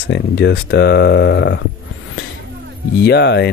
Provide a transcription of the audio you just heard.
And just yeah.